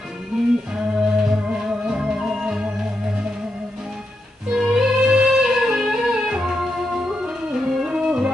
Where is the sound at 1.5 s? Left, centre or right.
Centre.